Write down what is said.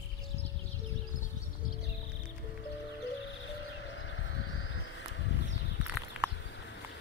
(no speech)